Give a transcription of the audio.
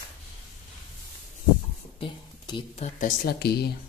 Oke, kita tes lagi.